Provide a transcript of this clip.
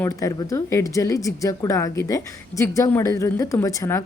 ನೋಡ್ತಾ ಇರ್ಬೋದು, ಎಡ್ಜಲ್ಲಿ ಜಿಗ್ಜಾಗ್ ಕೂಡ ಆಗಿದೆ. ಜಿಗ್ಜಾಗ್ ಮಾಡೋದ್ರಿಂದ ತುಂಬ ಚೆನ್ನಾಗಿ.